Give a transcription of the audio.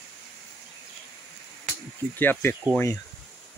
O que que é a peconha?